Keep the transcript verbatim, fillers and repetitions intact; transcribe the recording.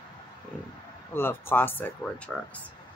I love classic red trucks.